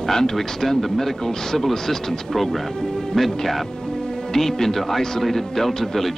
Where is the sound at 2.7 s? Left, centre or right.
Centre.